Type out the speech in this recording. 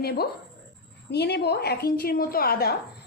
নিয়ে নেব 1 ইঞ্চির মতো আদা।